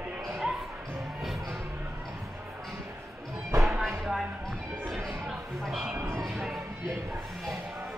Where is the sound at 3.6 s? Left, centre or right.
Centre.